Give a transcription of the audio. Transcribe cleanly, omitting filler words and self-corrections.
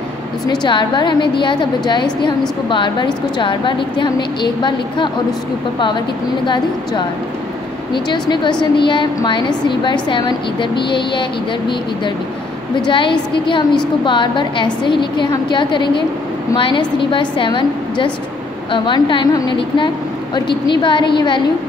उसने 4 बार हमें दिया था, बजाय इसके हम इसको बार बार इसको 4 बार लिखते हैं, हमने एक बार लिखा और उसके ऊपर पावर कितनी लगा दी, 4। नीचे उसने क्वेश्चन दिया है -3/7, इधर भी यही है, इधर भी, इधर भी। बजाय इसके कि हम इसको बार बार ऐसे ही लिखें, हम क्या करेंगे, -3/7 just one time हमने लिखना है। और कितनी बार है ये वैल्यू?